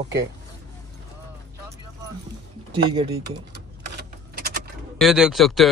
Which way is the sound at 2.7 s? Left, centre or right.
Centre.